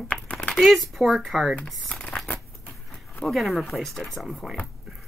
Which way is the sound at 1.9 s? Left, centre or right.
Centre.